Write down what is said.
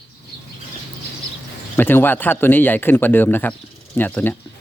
หมายถึงว่าถ้าตัวนี้ใหญ่ขึ้นกว่าเดิมนะครับ เนี่ยตัวเนี้ย